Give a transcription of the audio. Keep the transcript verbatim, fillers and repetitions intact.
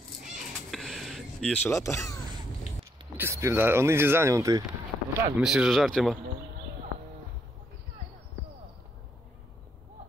I jeszcze lata. Gdzie spierdala? On idzie za nią, ty. No tak. Myślę, że żarcie ma.